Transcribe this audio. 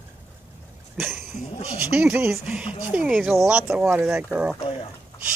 She needs lots of water, that girl. Oh, yeah.